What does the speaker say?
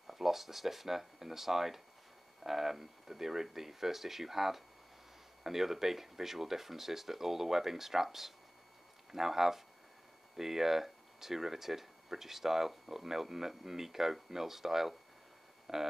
I've lost the stiffener in the side that the first issue had. And the other big visual difference is that all the webbing straps now have the two riveted British style, or Meco mill style.